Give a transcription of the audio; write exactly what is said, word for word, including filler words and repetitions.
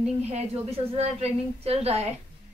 है, जो भी सबसे ज़्यादा ट्रेंडिंग चल रहा है।